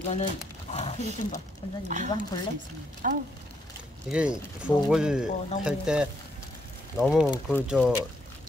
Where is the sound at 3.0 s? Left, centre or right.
Right.